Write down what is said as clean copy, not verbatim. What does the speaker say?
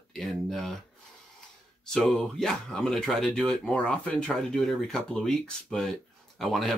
And so, yeah, I'm going to try to do it more often, try to do it every couple of weeks, but I want to have